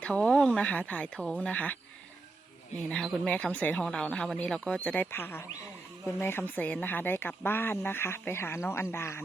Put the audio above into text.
ท้องนะคะ ถ่ายท้องนะคะ นี่นะคะ คุณแม่คำเสนของเรานะคะ วันนี้เราก็จะได้พา คุณแม่คำเสนนะคะ ได้กลับบ้านนะคะ ไปหาน้องอันดา